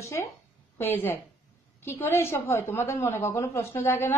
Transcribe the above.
হয়ে যায়। কি করে এসব হয়? তোমাদের মনে কখনো প্রশ্ন জাগে না?